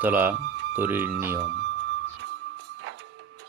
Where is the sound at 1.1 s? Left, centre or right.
Right.